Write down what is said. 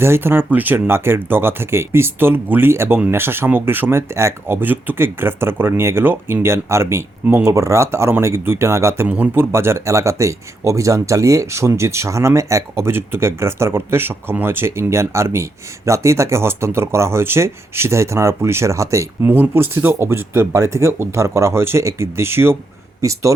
সিধাই থানার পুলিশের নাকের ডগা থেকে পিস্তল, গুলি এবং নেশা সামগ্রী সমেত এক অভিযুক্তকে গ্রেফতার করে নিয়ে গেল ইন্ডিয়ান আর্মি। মঙ্গলবার রাত আনুমানিক 2টা নাগাদ মোহনপুর বাজার এলাকাতে অভিযান চালিয়ে সঞ্জিত সাহা নামে এক অভিযুক্তকে গ্রেফতার করতে সক্ষম হয়েছে ইন্ডিয়ান আর্মি। রাতেই তাকে হস্তান্তর করা হয়েছে সিধাই থানার পুলিশের হাতে। মোহনপুরস্থিত অভিযুক্তের বাড়ি থেকে উদ্ধার করা হয়েছে একটি দেশীয় পিস্তল।